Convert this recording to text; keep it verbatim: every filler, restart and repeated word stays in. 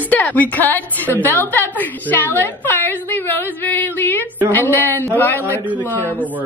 Step, we cut the bell pepper, shallot, parsley, rosemary leaves, and then garlic cloves.